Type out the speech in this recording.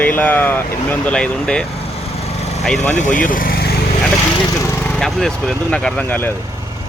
805 ఉండే 5 మంది పోయ్యరు, అంటే తీసేసారు, క్యాన్సిల్ చేసుకోరు. ఎందుకు నాకు అర్థం కాలేదు.